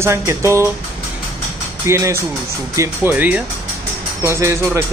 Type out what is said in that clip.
Saben que todo tiene su tiempo de vida, entonces esos